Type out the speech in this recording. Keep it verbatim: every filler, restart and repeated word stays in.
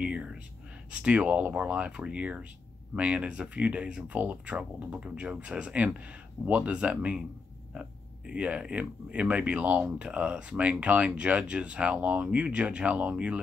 Years. Still, all of our life were years. Man is a few days and full of trouble, the book of Job says. And what does that mean? Uh, yeah, it, it may be long to us. Mankind judges how long. You judge how long you live.